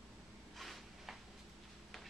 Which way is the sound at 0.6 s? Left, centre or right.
Centre.